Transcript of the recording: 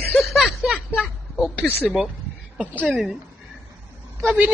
Oh, piss him up. I'm telling you. Bruv, you